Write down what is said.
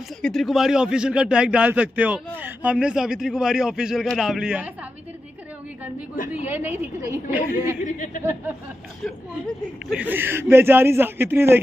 सावित्री कुमारी official का tag डाल सकते हो। हमने सावित्री कुमारी ऑफिशियल का नाम लिया है। सावित्री दिख रही होगी गंदी गुंदी, ये नहीं दिख रही। बेचारी सावित्री।